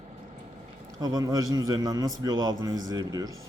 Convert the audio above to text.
Havanın aracın üzerinden nasıl bir yol aldığını izleyebiliyoruz.